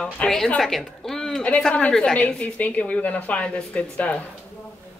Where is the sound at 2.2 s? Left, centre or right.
Left.